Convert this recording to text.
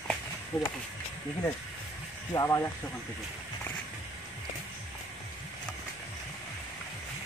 এই দেখো, দেখলে কি আওয়াজ আসছে ওখান থেকে।